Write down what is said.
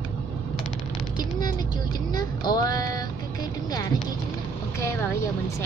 Chín á, nó chưa chín á. Ủa, cái trứng gà nó chưa chín á. Ok, và bây giờ mình sẽ.